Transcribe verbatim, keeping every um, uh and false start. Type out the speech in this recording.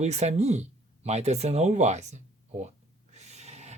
Ви самі. Майте це на увазі. От.